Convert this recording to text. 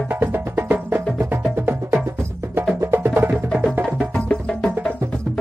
(no speech)